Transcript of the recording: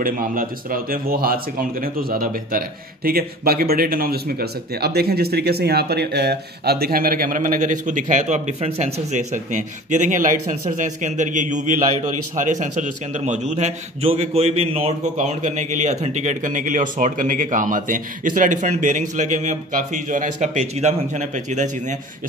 बड़े मामला इस तरह होते हैं, वो हाथ से काउंट करें तो ज़्यादा बेहतर है, ठीक है। बाकी बड़े डिनोम्स इसमें कर सकते हैं। अब देखें जिस तरीके से यहाँ पर आप दिखाएं, मेरा कैमरामैन अगर इसको दिखाए तो आप डिफरेंट सेंसर्स देख सकते हैं। ये देखें लाइट सेंसर्स हैं इसके अंदर, ये यूवी लाइट और ये सारे सेंसर्स इसके अंदर मौजूद हैं जो कि कोई भी नोट को काउंट करने के लिए, ऑथेंटिकेट करने के लिए और सॉर्ट करने के काम आते हैं। इस तरह डिफरेंट बेरिंग्स लगे हुए हैं, काफ़ी जो है ना इसका पेचीदा फंक्शन है, पेचीदा चीज़ें हैं।